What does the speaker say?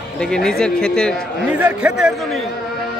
এটা কি নিজের ক্ষেতের? নিজের ক্ষেতের জমি।